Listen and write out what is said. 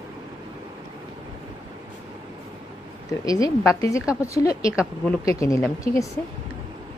তো এই যে বাতি যে কাপড় ছিল এই কাপড়গুলো কেটে নিলাম, ঠিক আছে।